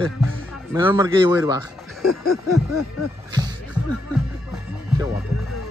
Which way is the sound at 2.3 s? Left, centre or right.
Left.